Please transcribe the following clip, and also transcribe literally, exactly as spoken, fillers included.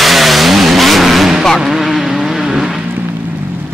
Fuck.